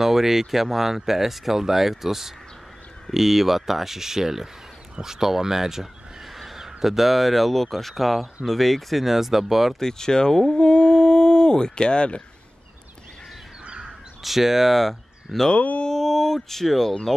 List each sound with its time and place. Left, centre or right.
0.0 s speech: centre
9.8 s speech: centre
13.7 s crow: right
14.2 s speech: centre
15.5 s speech: left
15.8 s speech: centre